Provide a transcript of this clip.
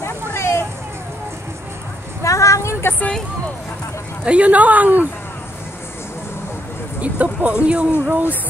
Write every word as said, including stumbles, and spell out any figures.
Siyempre. Nahangin kasi. Ayun o, ang ito po yung rose.